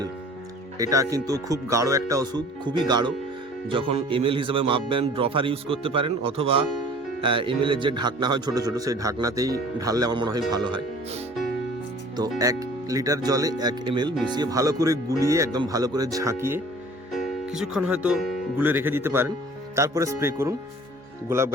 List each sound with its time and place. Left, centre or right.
0.8 s speech: centre
12.4 s speech: centre